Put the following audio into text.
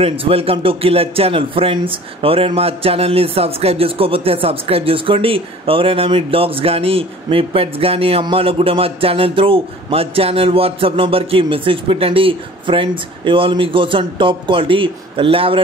Friends, welcome to Killer channel. Friends, ఎవరైనా మా ఛానల్ని సబ్స్క్రైబ్ చేసుకోకపోతే సబ్స్క్రైబ్ చేసుకోండి. ఎవరైనా మీ డాగ్స్ కానీ మీ పెట్స్ కానీ అమ్మాలకు కూడా మా ఛానల్ త్రూ మా ఛానల్ వాట్సాప్ నెంబర్కి మెసేజ్ పెట్టండి. ఫ్రెండ్స్, ఇవాళ మీకోసం టాప్ క్వాలిటీ ల్యాబ్రడార్.